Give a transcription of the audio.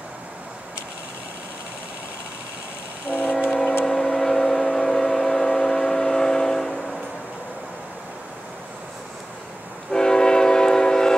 (no speech)